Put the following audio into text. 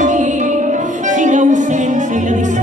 Sin ausencia y la distancia.